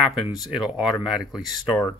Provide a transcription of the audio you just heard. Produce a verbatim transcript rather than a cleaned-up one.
Happens, it'll automatically start.